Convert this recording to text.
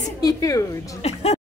Huge.